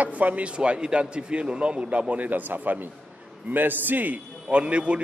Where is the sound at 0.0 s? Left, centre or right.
Right.